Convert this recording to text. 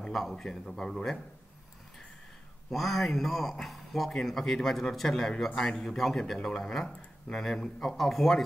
မလောက်ဘူးဖြစ်နေတော့ဘာလို့လဲ Why not working? Okay ဒီမှာကျွန်တော်တစ်ချက်လှန်ပြီးတော့ ID ကိုပြောင်းပြန်ပြန်လုပ်လိုက်မယ်နော်။နည်းနည်းအောက်အောက်ဘိုးကနေ။